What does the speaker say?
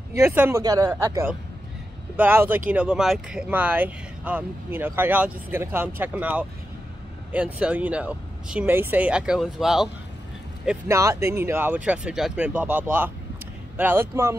Your son will get an echo. But I was like, you know, but my you know, cardiologist is going to come check him out. And so, you know, she may say echo as well. If not, then, you know, I would trust her judgment, blah, blah, blah. But I let the mom